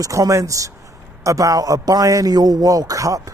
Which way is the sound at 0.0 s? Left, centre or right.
Right.